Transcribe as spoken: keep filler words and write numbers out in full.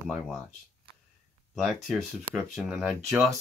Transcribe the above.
My watch. Black tier subscription, and I just